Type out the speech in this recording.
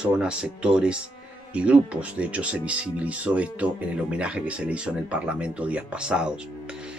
Zonas, sectores y grupos. De hecho, se visibilizó esto en el homenaje que se le hizo en el Parlamento días pasados.